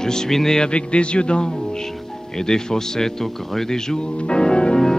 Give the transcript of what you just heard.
Je suis né avec des yeux d'ange et des fossettes au creux des joues.